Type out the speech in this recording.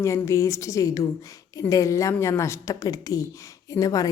ഞാൻ വേസ്റ്റ് ചെയ്തു, എന്റെ എല്ലാം ഞാൻ നഷ്ടപ്പെടുത്തി എന്ന്.